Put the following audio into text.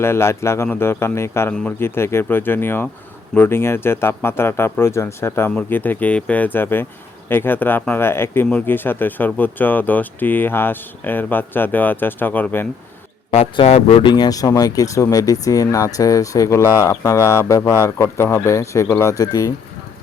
Light লাগানো দরকার নেই, কারণ মুরগি থেকে প্রয়োজনীয় ব্রুডিংয়ের যে তাপমাত্রাটা প্রয়োজন সেটা মুরগি থেকেই পেয়ে যাবে। এক্ষেত্রে আপনারা একটি মুরগির সাথে সর্বোচ্চ 10টি হাঁসের বাচ্চা দেওয়ার চেষ্টা করবেন। বাচ্চা ব্রুডিংয়ের সময় কিছু মেডিসিন আছে, সেগুলা আপনারা ব্যবহার করতে হবে। সেগুলা যদি